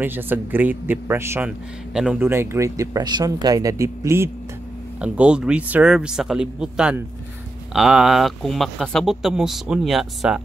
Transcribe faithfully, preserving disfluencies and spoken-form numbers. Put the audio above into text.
Siya sa Great Depression. Nganong dunay Great Depression? Kay na-deplete ang gold reserve sa kalibutan. Ah, kung makasabot ta mo unya sa.